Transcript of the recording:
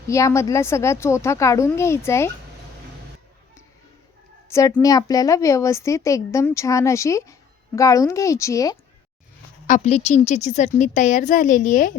यामधला सगळा चोथा काढून घ्यायचा आहे. चटणी आपल्याला व्यवस्थित एकदम छान अशी गाळून घ्यायची आहे. आपली चिंचेची चटणी तयार झालेली आहे.